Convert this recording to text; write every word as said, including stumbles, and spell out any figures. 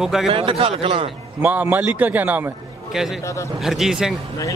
मा, मालिक का क्या नाम है? कैसे? हरजीत सिंह।